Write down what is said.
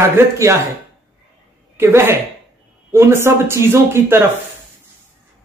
जागृत किया है कि वह उन सब चीजों की तरफ।